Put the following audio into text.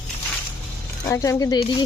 আরেকটা আম কিন্তু এদিকে।